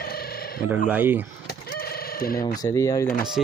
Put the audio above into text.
Mírenlo ahí. Tiene 11 días hoy de nacido.